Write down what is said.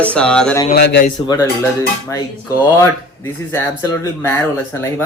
സാധനങ്ങളാ guys ഇവിടെ ഉള്ളത്. My God, this is absolutely marvellous അല്ലേ?